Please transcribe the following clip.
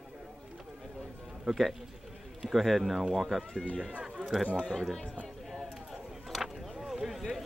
Okay, go ahead and walk up to the. Go ahead and walk over there.